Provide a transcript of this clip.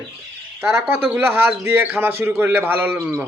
তারা কতগুলো হাঁস দিয়ে খামার শুরু করলে ভালো?